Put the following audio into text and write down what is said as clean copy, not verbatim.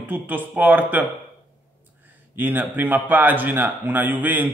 Tutto Sport, in prima pagina una Juventus.